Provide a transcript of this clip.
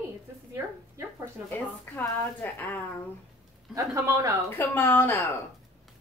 This is your portion of the haul. It's called a kimono. Kimono.